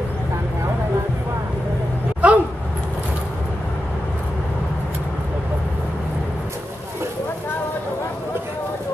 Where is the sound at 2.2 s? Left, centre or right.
Right.